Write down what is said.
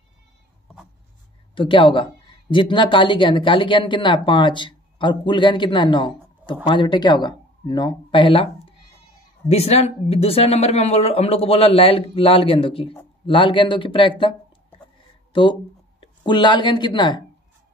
तो क्या होगा, जितना काली गेंद, काली गेंद कितना है 5 और कुल गेंद कितना है 9, तो 5 बटे क्या होगा 9 पहला। दूसरा नंबर में हम लोग को बोला लाल गेंदों की, लाल गेंदों की प्रायिकता, तो कुल लाल गेंद कितना है?